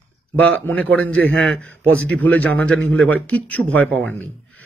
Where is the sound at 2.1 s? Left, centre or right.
Centre.